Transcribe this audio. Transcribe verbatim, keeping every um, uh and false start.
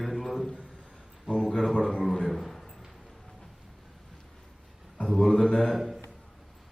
ചെയ്തിട്ടുള്ളത് മമ്മൂക്കയുടെ പടങ്ങളിലൂടെയാണ്. അതുപോലെ തന്നെ.